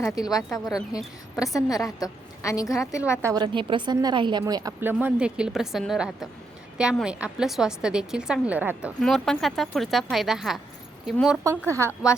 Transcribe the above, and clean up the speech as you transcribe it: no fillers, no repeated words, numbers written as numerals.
घरातील वातावरण हे प्रसन्न राहतं आणि घरातील वातावरण हे प्रसन्न राहिल्यामुळे आपलं मन देखील प्रसन्न राहतं, त्यामुळे आपलं स्वास्थ्य देखील चांगलं राहतं. मोरपंखाचा पुढचा फायदा हा की मोरपंख हा.